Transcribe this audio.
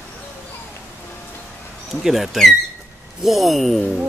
Look at that thing. Whoa!